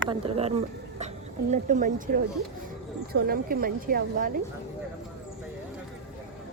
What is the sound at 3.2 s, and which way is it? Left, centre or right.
A woman's voice, right.